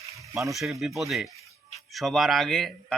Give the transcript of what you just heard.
মানুষের বিপদে সবার আগে।